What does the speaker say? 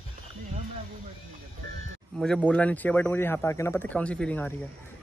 मुझे बोलना नहीं चाहिए बट मुझे यहाँ पे आके ना पता है कौन सी फीलिंग आ रही है।